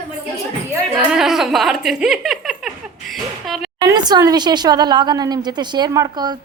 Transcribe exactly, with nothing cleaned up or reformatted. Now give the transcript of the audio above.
ಮಾಡ್ತೀನಿ. ಫ್ರೆಂಡ್ಸ್, ಒಂದು ವಿಶೇಷವಾದ ಲಾಗನ್ನು ನಿಮ್ಮ ಜೊತೆ ಶೇರ್ ಮಾಡ್ಕೊ.